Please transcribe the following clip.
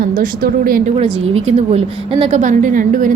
സന്തോഷത്തോടു കൂടി എന്റെ കൂടെ ജീവിക്കുന്നു പോലും എന്നൊക്കെ പറഞ്ഞിട്ട് രണ്ടുപേരും.